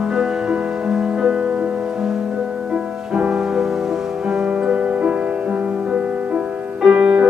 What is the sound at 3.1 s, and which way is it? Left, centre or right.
Music, centre.